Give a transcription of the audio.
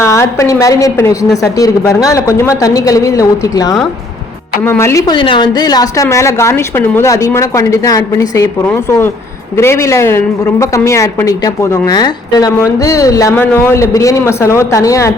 Add பண்ணி marinate பண்ணி வச்சிருந்த சட்டி இருக்குது பாருங்கள், அதில் கொஞ்சமாக தண்ணி கழுவி இதில் ஊற்றிக்கலாம். நம்ம மல்லி புதினா வந்து லாஸ்ட்டாக மேலே கார்னிஷ் பண்ணும்போது அதிகமான குவான்டிட்டி தான் ஆட் பண்ணி செய்ய போகிறோம். ஸோ கிரேவியில் ரொம்ப கம்மியாக ஆட் பண்ணிக்கிட்டால் போதுங்க. நம்ம வந்து லெமனோ இல்லை பிரியாணி மசாலாவோ தனியாக ஆட்